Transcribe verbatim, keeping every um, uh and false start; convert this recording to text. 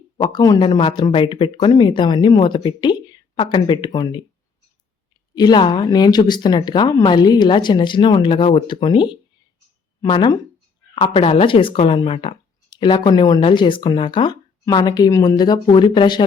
ఒక్క ఉండను మాత్రం బయట పెట్టుకొని మిగతావన్నీ మూత పెట్టి పక్కన పెట్టుకోండి. ఇలా నేను చూపిస్తున్నట్టుగా మళ్ళీ ఇలా చిన్న చిన్న ఉండలుగా ఒత్తుకొని మనం అప్పడాలా చేసుకోవాలన్నమాట. ఇలా కొన్ని ఉండలు చేసుకున్నాక మనకి ముందుగా పూరి ప్రెషర్.